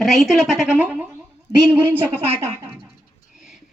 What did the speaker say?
రైతుల పథకము, దీని గురించి ఒక పాట.